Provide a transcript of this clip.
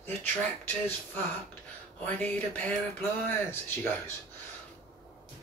The tractor's fucked. I need a pair of pliers. She goes.